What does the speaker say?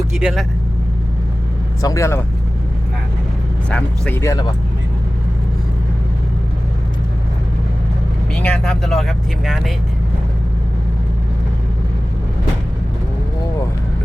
กี่เดือนแล้ว2 เดือนแล้วปะ นานแล้ว 3-4 เดือนแล้วปะ ไม่รู้ มีงานทำตลอดครับทีมงานนี้ โอ้